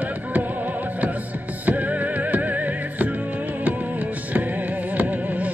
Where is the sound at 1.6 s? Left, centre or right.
Right.